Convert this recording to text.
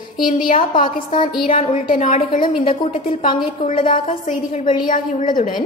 India, Pakistan, Iran உள்ளிட்ட நாடுகளும் இந்த கூட்டத்தில் பங்கேற்க உள்ளதாக செய்திகள் வெளியாகியுள்ளதுடன்.